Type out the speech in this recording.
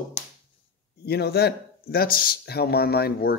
You know, that's how my mind works.